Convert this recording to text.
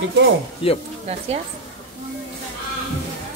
Yep. Gracias.